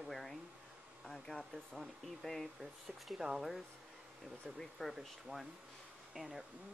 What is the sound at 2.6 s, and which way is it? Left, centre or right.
Speech, centre.